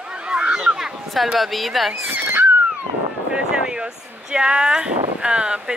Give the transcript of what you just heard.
Salvavidas. Pero sí, amigos, ya.